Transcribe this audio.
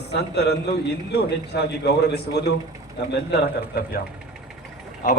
ಸಂತರನ್ನು ಇನ್ನೂ ಹೆಚ್ಚಾಗಿ ಗೌರವಿಸುವುದು ನಮ್ಮೆಲ್ಲರ ಕರ್ತವ್ಯ.